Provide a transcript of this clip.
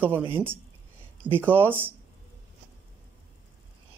Government because.